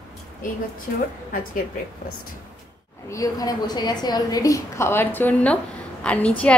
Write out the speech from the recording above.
এই হচ্ছে ওর আজকের ব্রেকফাস্ট। আর ওখানে বসে গেছে অলরেডি খাওয়ার জন্য। আর নিচে।